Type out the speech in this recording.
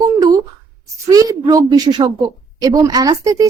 কুণ্ডু স্ত্রী রোগ বিশেষজ্ঞ এবং অ্যানাস্থেসিস্ট।